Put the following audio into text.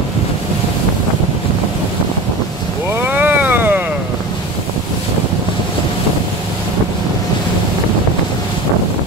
Whoa!